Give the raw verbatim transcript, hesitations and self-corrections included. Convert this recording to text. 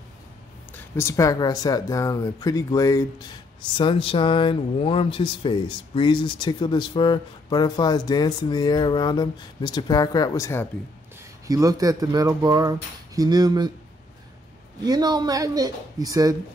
Mister Packrat sat down in a pretty glade. Sunshine warmed his face. Breezes tickled his fur. Butterflies danced in the air around him. Mister Packrat was happy. He looked at the metal bar. He knew... You know, Magnet, he said.